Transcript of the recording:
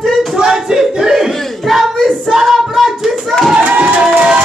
2023. Can we celebrate Jesus?